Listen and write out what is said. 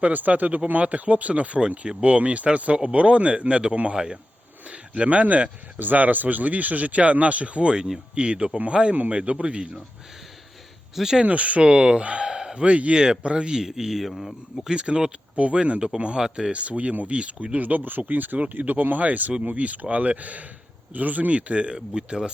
Перестати допомагати хлопцям на фронті, бо Міністерство оборони не допомагає. Для мене зараз важливіше життя наших воїнів, і допомагаємо ми добровільно. Звичайно, що ви є праві, і український народ повинен допомагати своєму війську. І дуже добре, що український народ і допомагає своєму війську, але зрозумійте, будьте ласкаві.